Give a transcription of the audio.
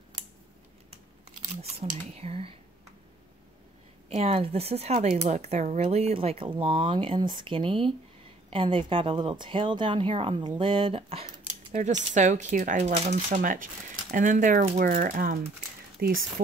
This one right here. And this is how they look. They're really like long and skinny, and they've got a little tail down here on the lid. They're just so cute. I love them so much. And then there were these